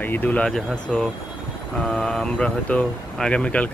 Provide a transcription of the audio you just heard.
ঈদুল Azha. So আমরা হয়তো আগামীকালকে।